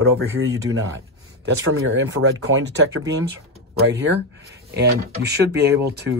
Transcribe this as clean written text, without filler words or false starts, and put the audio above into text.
But over here you do not. That's from your infrared coin detector beams right here. And you should be able to